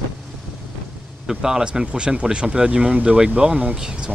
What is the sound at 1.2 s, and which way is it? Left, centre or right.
Speech, centre.